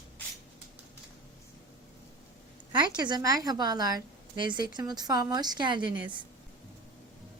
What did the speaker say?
Herkese merhabalar. Lezzetli mutfağıma hoş geldiniz.